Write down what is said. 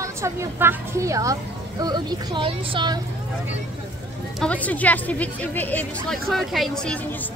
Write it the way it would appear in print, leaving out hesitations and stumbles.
By the time you're back here, it'll be closed. So I would suggest if it's like hurricane season, just